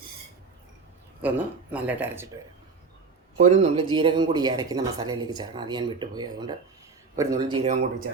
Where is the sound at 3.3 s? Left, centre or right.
Right.